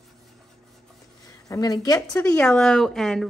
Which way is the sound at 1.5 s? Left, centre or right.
Centre.